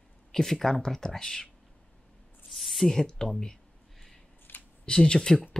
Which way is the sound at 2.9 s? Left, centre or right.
Centre.